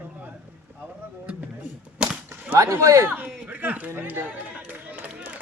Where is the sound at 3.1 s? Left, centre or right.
Right.